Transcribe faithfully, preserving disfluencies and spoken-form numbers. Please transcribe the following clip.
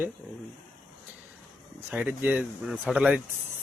সাইডের যে স্যাটেলাইট।